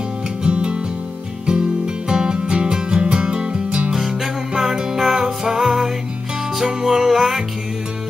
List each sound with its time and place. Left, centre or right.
0.4 s music: right
2.0 s music: centre
3.9 s music: centre